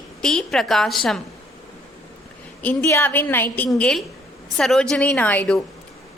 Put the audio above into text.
D. பிரகாசம். இந்தியாவின் Nightingale Sarojini Naidu.